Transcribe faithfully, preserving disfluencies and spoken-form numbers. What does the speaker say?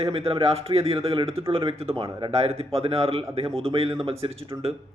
ഇത്തരം രാഷ്ട്രീയ ധീരതകൾ എടുത്തിട്ടുള്ള ഒരു വ്യക്തിത്വമാണ്. രണ്ടായിരത്തി പതിനാറിൽ അദ്ദേഹം ഉദുമയിൽ നിന്ന് മത്സരിച്ചിട്ടുണ്ട്.